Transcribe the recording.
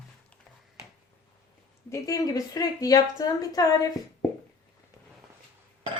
Dediğim gibi sürekli yaptığım bir tarif.